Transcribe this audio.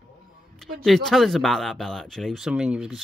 Tell us about that bell, actually. Something you